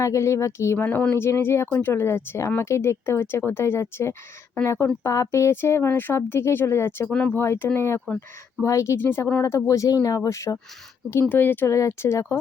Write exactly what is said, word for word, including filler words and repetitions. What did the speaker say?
গেলেই বা কী, মানে ও নিজে নিজেই এখন চলে যাচ্ছে, আমাকেই দেখতে হচ্ছে কোথায় যাচ্ছে। মানে এখন পা পেয়েছে, মানে সব দিকেই চলে যাচ্ছে, কোনো ভয় তো নেই এখন। ভয় কী জিনিস এখন ওরা তো বোঝেই না অবশ্য, কিন্তু এই যে চলে যাচ্ছে দেখো।